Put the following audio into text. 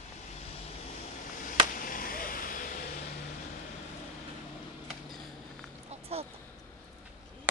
어, 찾았다.